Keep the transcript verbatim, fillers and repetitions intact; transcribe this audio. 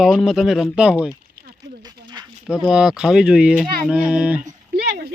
ગ્રાઉન્ડમાં તમે રમતા હોય તો તો આ ખાવી જોઈએ અને.